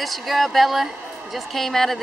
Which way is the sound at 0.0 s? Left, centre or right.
Centre.